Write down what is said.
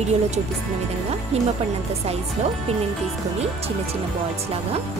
వీడియోలో చూపిస్తున్న విధంగా నిమ్మపండంత సైజులో పిండిని తీసుకొని చిన్న చిన్న బాల్స్ లాగా.